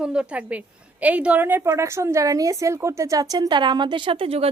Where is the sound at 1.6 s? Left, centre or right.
Right.